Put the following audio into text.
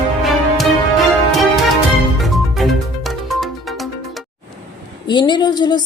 ఇన్ని రోజులు.